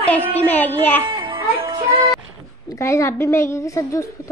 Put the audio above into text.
Tasty Maggi है। अच्छा guys, आप भी मैगी के साथ जूस।